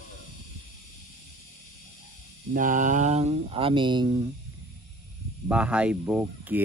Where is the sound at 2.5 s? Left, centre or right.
Right.